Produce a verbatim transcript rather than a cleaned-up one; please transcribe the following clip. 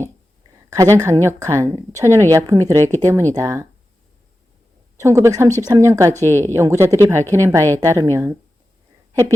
가장 강력한 천연의약품이 들어있기 때문이다. 천구백삼십삼 년까지 연구자들이 밝혀낸 바에 따르면.